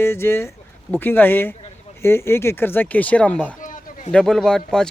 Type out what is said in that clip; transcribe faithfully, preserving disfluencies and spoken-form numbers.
जे बुकिंग आहे हे एक एकरचा केशर आंबा डबल बाट पाच.